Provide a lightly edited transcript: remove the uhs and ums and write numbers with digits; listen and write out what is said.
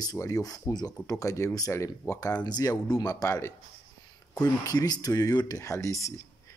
Waliofukuzwa kutoka Jerusalem wakaanzia huduma pale. Kwa hiyo Mkristo yoyote halisi.